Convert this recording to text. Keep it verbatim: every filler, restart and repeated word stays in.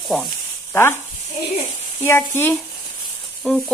Come, tá? E aqui um